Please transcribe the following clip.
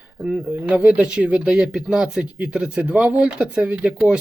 На видачі видає 15 і 32 вольта. Це від якогось.